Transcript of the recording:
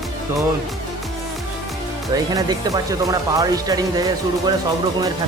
তো তো এখানে দেখতে পাচ্ছ তোমরা পাওয়ার স্টিয়ারিং থেকে শুরু করে সব রকমের।